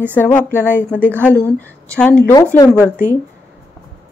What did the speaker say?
हे सर्व आपल्याला यामध्ये घालून छान लो फ्लेमवरती.